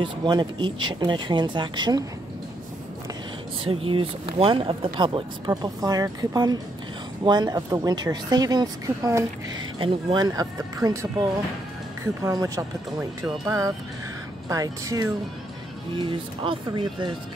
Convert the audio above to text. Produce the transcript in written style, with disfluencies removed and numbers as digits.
Use one of each in a transaction. So use one of the Publix Purple Flyer coupon, one of the Winter Savings coupon, and one of the Printable coupon, which I'll put the link to above. Buy two, use all three of those.